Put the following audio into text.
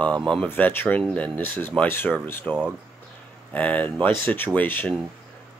I'm a veteran, and this is my service dog. And my situation,